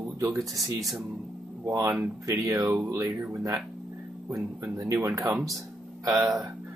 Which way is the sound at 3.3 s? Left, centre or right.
Right.